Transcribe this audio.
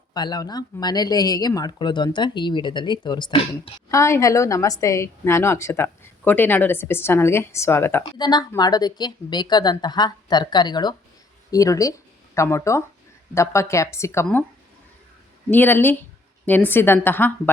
ಪಲಾವ್ನ ಮನೆಯಲ್ಲೇ ಹೇಗೆ ಮಾಡ್ಕೊಳ್ಳೋದು ಅಂತ ಈ ವಿಡಿಯೋದಲ್ಲಿ ತೋರಿಸ್ತಾ ಇದ್ದೀನಿ. ಹಾಯ್, ಹಲೋ, ನಮಸ್ತೆ. ನಾನು ಅಕ್ಷತಾ, ಕೋಟೆನಾಡು ರೆಸಿಪೀಸ್ ಚಾನಲ್ಗೆ ಸ್ವಾಗತ. ಇದನ್ನು ಮಾಡೋದಕ್ಕೆ ಬೇಕಾದಂತಹ ತರಕಾರಿಗಳು: ಈರುಳ್ಳಿ, ಟೊಮೊಟೊ, ದಪ್ಪ ಕ್ಯಾಪ್ಸಿಕಮ್ಮು, ನೀರಲ್ಲಿ ನೆನೆಸಿದಂತಹ.